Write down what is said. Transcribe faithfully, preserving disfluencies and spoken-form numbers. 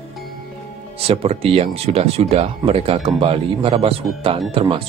Seperti yang sudah-sudah, mereka kembali merabas hutan termasuk.